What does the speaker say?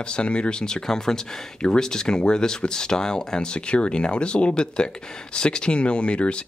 Centimeters in circumference. Your wrist is going to wear this with style and security. Now it is a little bit thick, 16 millimeters.